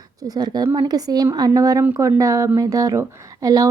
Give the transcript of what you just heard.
చూసారు కదా, మనకి సేమ్ అన్నవరం కొండ మీద ఎలా.